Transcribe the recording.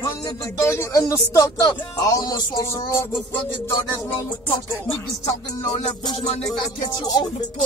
My nigga, dog, you in the stuck up. I almost swallowed the road, but fuck it, dog, that's wrong with punks. Niggas talking all that bush, my nigga, I catch you on the porch.